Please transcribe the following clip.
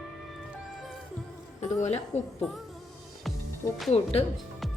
അതുപോലെ ഉപ്പും ഇട്ട്.